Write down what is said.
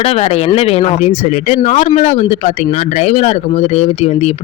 வேற என்ன வேணும் அப்படின்னு சொல்லிட்டு நார்மலா வந்து பாத்தீங்கன்னா டிரைவரா இருக்கும்போது ரேவதி வந்து எப்படி